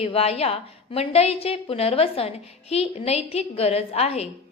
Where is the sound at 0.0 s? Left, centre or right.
Left.